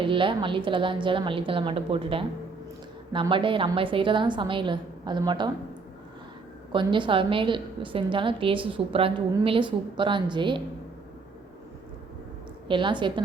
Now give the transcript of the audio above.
இல்லை, மல்லித்தழை தான் இருந்துச்சு, அதான் மல்லித்தழை மட்டும் போட்டுட்டேன். நம்மகிட்ட நம்ம செய்கிறதான சமையல், அது மட்டும் கொஞ்சம் சமையல் செஞ்சாலும் டேஸ்ட்டு சூப்பராக இருந்துச்சு. உண்மையிலேயே சூப்பராக இருந்துச்சு. எல்லாம் சேர்த்து.